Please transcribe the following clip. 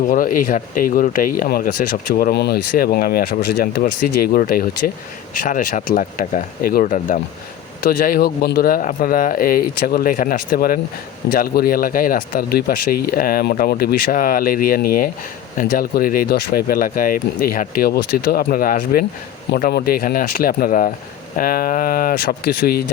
বড় এই গরুটাই আমার কাছে সবচেয়ে বড় মনে হয়েছে এবং আমি আশেপাশে জানতে পারছি যে এই গরুটাই হচ্ছে 7.5 লাখ টাকা এই গরুটার দাম। তো যাই হোক বন্ধুরা, আপনারা এই ইচ্ছা করলে এখানে আসতে পারেন। জালকুড়ি এলাকায় রাস্তার দুই পাশেই মোটামুটি বিশাল এরিয়া নিয়ে জালকুড়ির এই 10 পাইপ এলাকায় এই হাটটি অবস্থিত। আপনারা আসবেন, মোটামুটি এখানে আসলে আপনারা সব কিছুই।